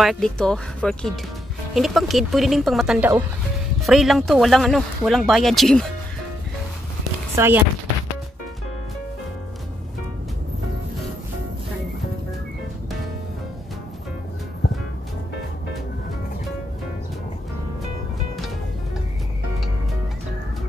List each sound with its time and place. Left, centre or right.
0.0 s speech: centre
7.3 s speech: centre